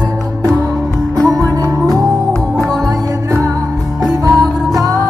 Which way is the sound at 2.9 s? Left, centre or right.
Right.